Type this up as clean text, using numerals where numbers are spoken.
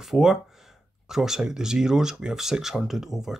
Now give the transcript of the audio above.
4. Cross out the zeros, we have 600 over